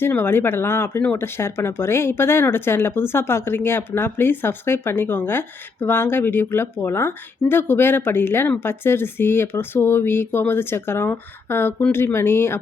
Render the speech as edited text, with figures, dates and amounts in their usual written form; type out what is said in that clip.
நம்ம வழிபடலாம் அப்படின்னு உங்கள்கிட்ட ஷேர் பண்ண போகிறேன். இப்போ தான் என்னோடய சேனலை புதுசாக பார்க்குறீங்க அப்படின்னா ப்ளீஸ் சப்ஸ்கிரைப் பண்ணிக்கோங்க. இப்போ வாங்க வீடியோக்குள்ளே போகலாம். இந்த குபேரப்படியில் நம்ம பச்சரிசி, அப்புறம் சோவி, கோமதி சக்கரம், குன்றிமணி,